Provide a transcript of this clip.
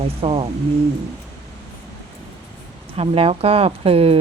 ก่อนนี่ ทำแล้วก็เพลิ